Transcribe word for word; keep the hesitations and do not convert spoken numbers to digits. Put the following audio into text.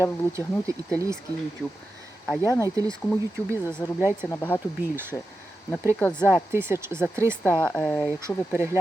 Треба було тягнути італійський YouTube. А я на італійському YouTube заробляється набагато більше. Наприклад, за тисяч, за триста, е, якщо ви переглянете.